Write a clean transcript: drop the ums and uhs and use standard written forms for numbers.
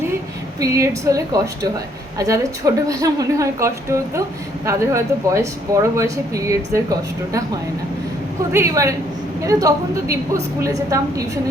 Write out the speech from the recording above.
Periods হলে কষ্ট হয়, আর যাদের ছোটোবেলা মনে হয় কষ্ট হতো তাদের হয়তো বড় বয়সে পিরিয়ডসের কষ্টটা হয় না, হতেই পারে। কিন্তু তখন তো দিব্য স্কুলে যেতাম, টিউশনে।